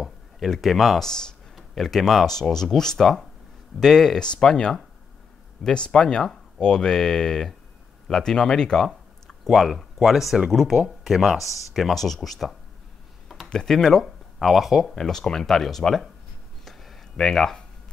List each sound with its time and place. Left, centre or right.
0.0 s speech: centre
15.0 s speech: centre
16.6 s a sound: centre